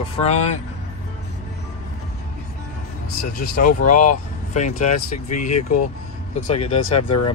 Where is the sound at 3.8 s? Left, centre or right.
Left.